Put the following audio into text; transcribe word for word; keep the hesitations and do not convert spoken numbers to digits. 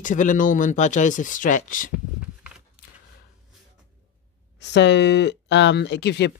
To Villa Norman by Joseph Stretch. So um, it gives you